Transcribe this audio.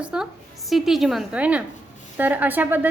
असतो? क्षितिज म्हणतो आहे ना. तर अशा पद्धती.